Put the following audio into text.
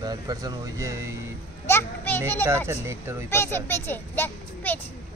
Bad person ওই যে লেকটা আছে, লেকটার ওই পাশে। পেছে দেখ পেছে।